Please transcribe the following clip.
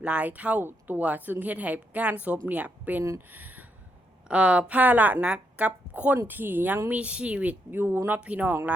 หลายเท่าตัว ซึ่งเฮ็ดให้งานศพเนี่ยเป็น ภาระหนักกับคนที่ยังมีชีวิตอยู่เนาะพี่น้อง